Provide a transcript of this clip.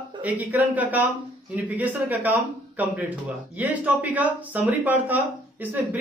एकीकरण का काम, यूनिफिकेशन का काम कंप्लीट हुआ। ये इस टॉपिक का समरी पार्ट था। इसमें।